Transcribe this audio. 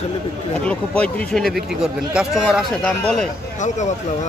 1,35,000 হইলে বিক্রি করবেন। কাস্টমার আসে, দাম বলে? হালকা পাতলা।